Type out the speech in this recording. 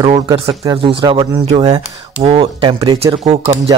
Control कर सकते हैं और दूसरा बटन जो है वो टेम्परेचर को कम ज़्यादा।